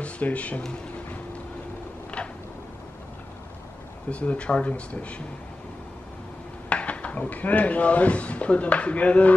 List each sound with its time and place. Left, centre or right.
0.0 s speech: left
2.1 s a sound: left
4.1 s speech: left
6.7 s speech: left